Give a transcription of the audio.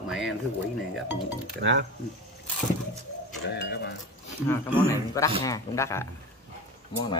Mẹ ăn thứ quỷ này gặp đó. Cái món này cũng có đắt ha, cũng đắt à. Món này.